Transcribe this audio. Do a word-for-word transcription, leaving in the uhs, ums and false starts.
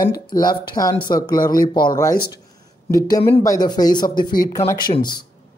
Left hand circularly polarized, determined by the phase of the feed connections.